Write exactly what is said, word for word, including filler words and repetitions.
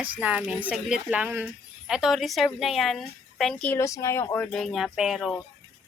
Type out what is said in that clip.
Namin, saglit lang. Ito, reserve na yan. ten kilos nga yung order niya, pero